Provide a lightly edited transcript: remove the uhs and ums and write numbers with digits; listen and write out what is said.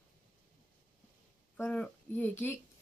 पर ये कि।